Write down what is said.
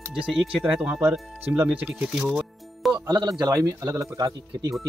जैसे एक क्षेत्र है तो वहाँ पर शिमला मिर्च की खेती हो, तो अलग अलग जलवायु में अलग अलग प्रकार की खेती होती।